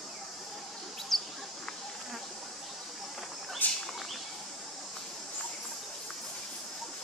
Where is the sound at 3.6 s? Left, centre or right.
Left.